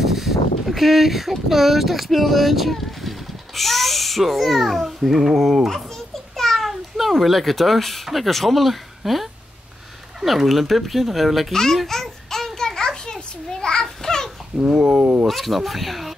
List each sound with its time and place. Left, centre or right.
0.0 s speech: centre
5.9 s a child's voice: centre
11.5 s a child's voice: centre
11.8 s a sound: centre
13.8 s babbling: centre
14.6 s speech: right
15.2 s speech: centre